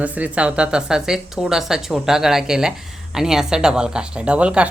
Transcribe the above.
धनश्रीचा होता तसाच आहे, थोडासा छोटा गळा केला आहे आणि हे असं डबल कास्ट आहे. Double caste.